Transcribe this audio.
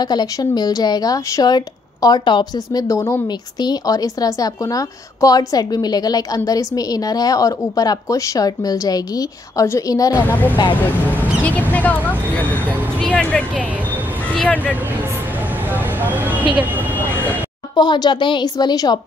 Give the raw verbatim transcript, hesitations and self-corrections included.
Collection मिल जाएगा। Shirt और tops इसमें दोनों मिक्स थी और इस तरह से आपको ना कॉर्ड सेट भी मिलेगा, लाइक अंदर इसमें इनर है और ऊपर आपको शर्ट मिल जाएगी और जो इनर है ना वो पैडेड है। ये कितने का होगा? थ्री हंड्रेड के हैं ये, three hundred rupees. ठीक है, आप पहुंच जाते हैं इस वाली शॉप।